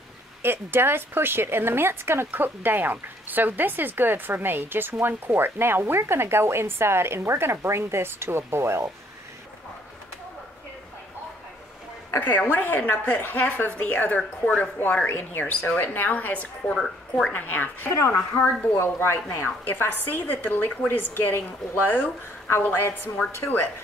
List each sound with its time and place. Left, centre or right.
0.4 s a woman's voice: right
12.1 s a woman's voice: left
16.7 s speech: centre
17.3 s a woman's voice: left
17.9 s a woman's voice: left
23.2 s speech: centre